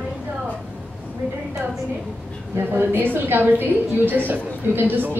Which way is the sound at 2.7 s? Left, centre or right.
Right.